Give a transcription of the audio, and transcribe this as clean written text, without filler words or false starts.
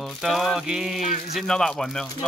Doggy. Is it not that one, no?